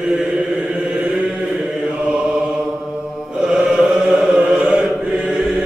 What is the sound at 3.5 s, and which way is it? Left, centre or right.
Chant, centre.